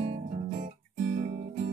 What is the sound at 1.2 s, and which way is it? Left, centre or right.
Music, right.